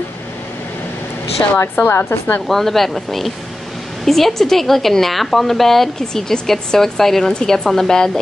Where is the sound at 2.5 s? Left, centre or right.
Centre.